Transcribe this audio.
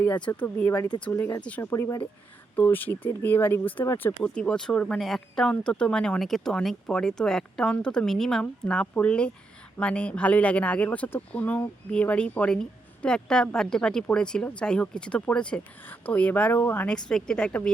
আছো। তো বিয়ে বাড়িতে চলে গেছি সপরিবারে। তো শীতের বিয়ে বাড়ি বুঝতে পারছো, প্রতি বছর মানে একটা অন্তত, মানে অনেকে তো অনেক পড়ে, তো একটা অন্তত মিনিমাম না পড়লে মানে ভালোই লাগে না। আগের বছর তো কোনো বিয়ে বাড়িই পড়েনি, তো একটা বার্থডে পার্টি পড়েছিল, যাই হোক কিছু তো পড়েছে। তো এবারও আনএক্সপেক্টেড একটা বিয়ে।